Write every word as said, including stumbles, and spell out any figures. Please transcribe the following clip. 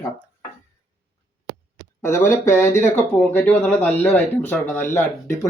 അതേപോലെ പാൻറ്റിനൊക്കെ പോക്കറ്റ് വന്നുള്ള നല്ലൊരു ഐറ്റംസ് ആണ്. നല്ല അടിപൊളി.